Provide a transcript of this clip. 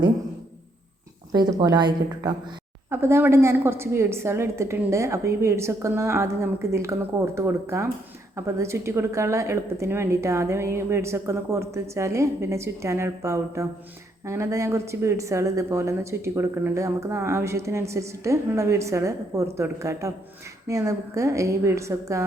അപ്പോൾ ഇതുപോലെ ആയി കിട്ടും കേട്ടോ. അപ്പോൾ ഇതവിടെ ഞാൻ കുറച്ച് ബീഡ്സുകൾ എടുത്തിട്ടുണ്ട്. അപ്പോൾ ഈ ബീഡ്സൊക്കെ ഒന്ന് ആദ്യം നമുക്ക് ഇതിലേക്കൊന്ന് കോർത്ത് കൊടുക്കാം. അപ്പോൾ അത് ചുറ്റി കൊടുക്കാനുള്ള എളുപ്പത്തിന് വേണ്ടിയിട്ട് ആദ്യം ഈ ബീഡ്സൊക്കെ ഒന്ന് കോർത്ത് വെച്ചാൽ പിന്നെ ചുറ്റാൻ എളുപ്പമാവും കേട്ടോ. അങ്ങനെ അതാ ഞാൻ കുറച്ച് ബീഡ്സുകൾ ഇതുപോലെ ഒന്ന് ചുറ്റി കൊടുക്കുന്നുണ്ട്. നമുക്ക് ആവശ്യത്തിനനുസരിച്ചിട്ട് ഉള്ള ബീഡ്സുകൾ കോർത്ത് കൊടുക്കാം കേട്ടോ. ഇനി നമുക്ക് ഈ ബീഡ്സൊക്കെ